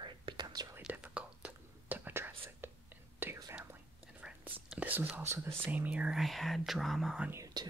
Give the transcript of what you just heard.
It becomes really difficult to address it to your family and friends. This was also the same year I had drama on YouTube.